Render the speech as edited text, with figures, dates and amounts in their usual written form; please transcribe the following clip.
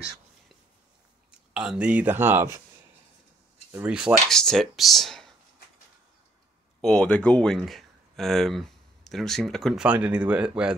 And they either have the reflex tips or the gullwing. They don't seem. I couldn't find any where